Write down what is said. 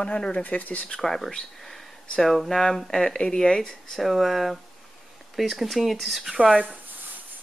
150 subscribers. So now I'm at 88, so please continue to subscribe.